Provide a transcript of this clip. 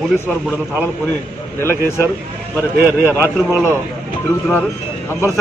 Police వారు 300 తాళాలు కొని నీళ్ళకేశారు. మరి రాత్రి మొదలు తిరుగుతున్నారు. కంపల్సరీ.